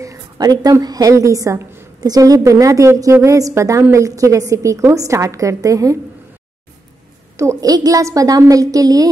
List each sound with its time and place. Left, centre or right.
0.4 s a woman's voice: right
1.1 s a woman's voice: right
1.6 s a sound: right
2.0 s a woman's voice: right
7.6 s a woman's voice: right